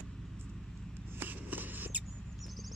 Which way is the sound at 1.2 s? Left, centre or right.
Right.